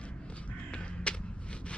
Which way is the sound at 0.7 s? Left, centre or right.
Left.